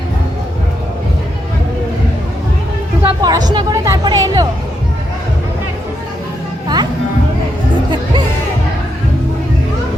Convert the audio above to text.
টুকা পড়াশোনা করে তারপরে এলো। হ্যাঁ।